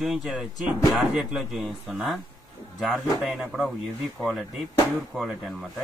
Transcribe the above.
చూపించేది వచ్చి జార్జెట్లో చూపిస్తున్నా. జార్జెట్ అయినా కూడా heavy quality, pure quality అనమాట.